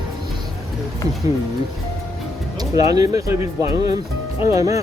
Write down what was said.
อื้อหือ ร้านนี้ไม่เคยผิดหวังเลยอร่อยมาก